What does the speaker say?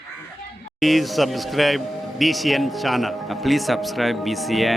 Please subscribe BCN channel. Please subscribe BCN.